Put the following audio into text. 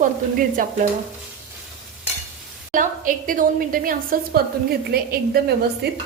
परतून घ्यायचे आपल्याला. 1 ते 2 मिनटं मी असंच परतून घेतले एकदम व्यवस्थित.